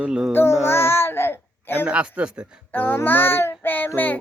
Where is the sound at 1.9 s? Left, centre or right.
Centre.